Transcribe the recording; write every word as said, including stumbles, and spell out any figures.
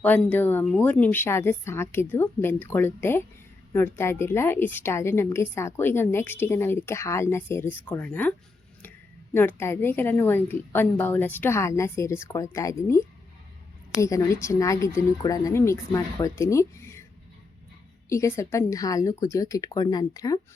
ಒಂದು ಮೂರು ನಿಮಿಷ ಆದರೆ ಸಾಕಿದು ಬೆಂದ್ಕೊಳ್ಳುತ್ತೆ. ನೋಡ್ತಾ ಇದ್ದಿಲ್ಲ, ಇಷ್ಟಾದರೆ ನಮಗೆ ಸಾಕು. ಈಗ ನೆಕ್ಸ್ಟ್ ಈಗ ನಾವು ಇದಕ್ಕೆ ಹಾಲನ್ನ ಸೇರಿಸ್ಕೊಳ್ಳೋಣ. ನೋಡ್ತಾ ಇದ್ದರೆ ಈಗ ನಾನು ಒಂದು ಒಂದು ಬೌಲಷ್ಟು ಹಾಲನ್ನ ಸೇರಿಸ್ಕೊಳ್ತಾ ಇದ್ದೀನಿ. ಈಗ ನೋಡಿ, ಚೆನ್ನಾಗಿದ್ದನ್ನು ಕೂಡ ನಾನು ಮಿಕ್ಸ್ ಮಾಡ್ಕೊಳ್ತೀನಿ. ಈಗ ಸ್ವಲ್ಪ ಹಾಲನ್ನು ಕುದಿಯೋಕೆ ಇಟ್ಕೊಂಡ ನಂತರ.